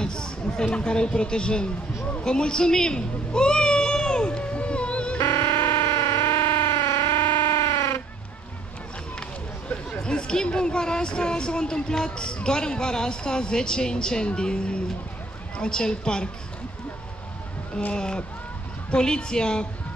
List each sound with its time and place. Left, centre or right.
0.0 s chatter: centre
0.7 s speech: left
2.2 s meow: left
5.2 s music: left
10.0 s speech: left
17.9 s speech: left